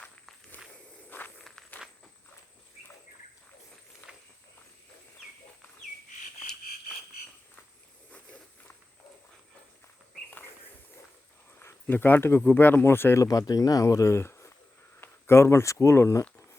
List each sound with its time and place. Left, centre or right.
1.1 s walk: left
4.1 s walk: centre
8.1 s walk: centre
11.6 s a sound: left
12.5 s speech: left
13.1 s speech: left